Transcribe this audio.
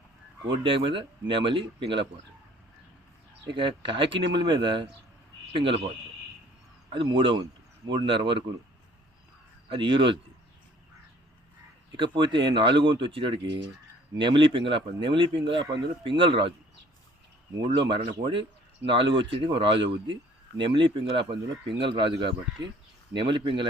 కోడి డేగ మీద నెమలి పింగళ పోతుంది. ఇక కాకి నెమలి మీద పింగళ పోతుంది. అది మూడో వంతు, 3.5 వరకు. అది ఈ రోజుది. ఇకపోతే నాలుగో వంతు వచ్చేటడికి నెమలి పింగళ పందెం. నెమలి పింగళ పందెంలో పింగళ రాజు. మూడులో మరణ కోడి, నాలుగు వచ్చేటికి రాజు అవుద్ది. నెమలి పింగళ పందెంలో పింగళ రాజు కాబట్టి నెమలి పింగళ.